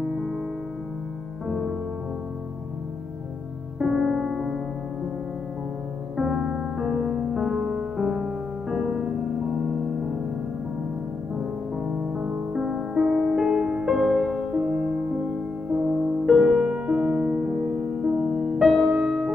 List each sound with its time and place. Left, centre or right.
1.5 s music: centre
3.8 s music: centre
6.1 s music: centre
11.3 s music: centre
18.6 s music: centre